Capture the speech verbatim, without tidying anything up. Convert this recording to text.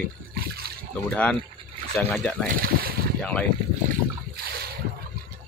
Mudah-mudahan bisa ngajak naik yang lain.